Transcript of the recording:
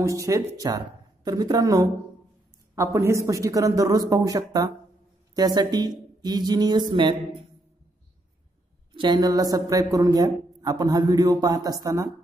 छेद 4. तर मित्रांनो, आपण हे स्पष्टीकरण दररोज पाहू शकता. त्यासाठी इजिनियस मॅथ चॅनलला सबस्क्राईब करून घ्या. आपण हा व्हिडिओ पाहत असताना.